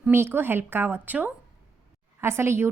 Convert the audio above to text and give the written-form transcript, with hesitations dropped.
మీకు హెల్ప్ కావచ్చు. అసలు.